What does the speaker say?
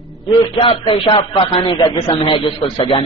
ये क्या पेशाब पखाने का जिस्म है जिसको सजाने।